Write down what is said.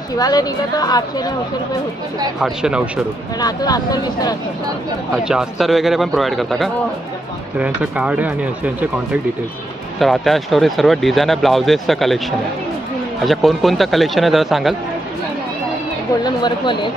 शिवायला दिलं तर 800-900 रुपये होते. 800-900 रुपये. पण आतून अस्तर विस्तर असतं. अच्छा, अस्तर वगैरे पण प्रोव्हाइड करता का? हो. तर यांचं कार्ड आहे आणि असे यांचे कॉन्टॅक्ट डिटेल्स. तर आता या स्टोरी सर्व डिझायनर ब्लाउजेसचं कलेक्शन आहे. अच्छा, कोणकोणतं कलेक्शन आहे जरा सांगाल? गोल्डन वर्कवाले.